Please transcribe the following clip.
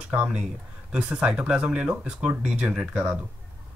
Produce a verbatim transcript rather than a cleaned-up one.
काम नहीं है, तो इससे साइटोप्लाज्म ले लो, इसको डीजनरेट करा दो।